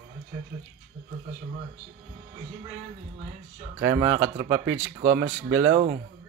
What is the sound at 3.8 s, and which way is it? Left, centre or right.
Speech, centre.